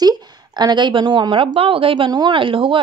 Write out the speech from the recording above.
أنا جايبه نوع مربع وجايبه نوع اللي هو.